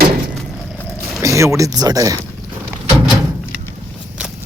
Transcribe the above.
एवढीच जड आहे.